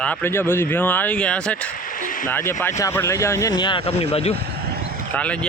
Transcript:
આપણે જો બધી ભેહું આવી ગયા સેઠ, આજે પાછા આપણે લઈ જવાનું છે ન્યા કંપની બાજુ. કાલે.